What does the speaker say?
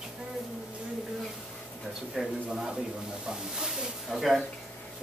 Where to go. That's okay, we will not leave them, I promise. Okay. Okay?